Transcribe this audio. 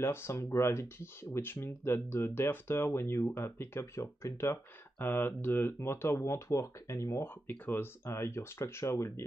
Have some gravity, which means that the day after, when you pick up your printer, the motor won't work anymore because your structure will be